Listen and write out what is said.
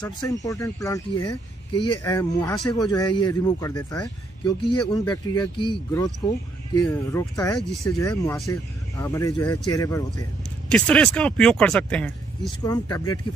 सबसे important plant ये है कि ये मुहासे को जो है ये रिमूव कर देता है, क्योंकि ये उन बैक्टीरिया की ग्रोथ को रोकता है जिससे जो है मुहासे हमारे जो है चेहरे पर होते हैं। किस तरह इसका उपयोग कर सकते हैं? इसको हम टैबलेट की।